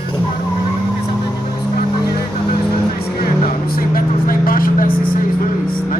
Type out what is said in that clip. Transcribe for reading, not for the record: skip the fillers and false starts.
Pista 2, 4 à direita, 2, 2 à esquerda. Nos 100 metros lá embaixo, desce 6, 2. Na